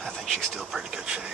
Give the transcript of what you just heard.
I think she's still pretty good shape.